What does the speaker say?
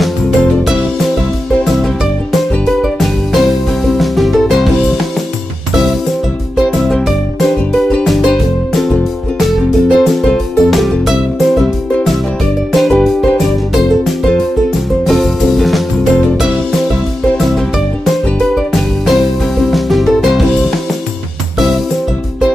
(no speech)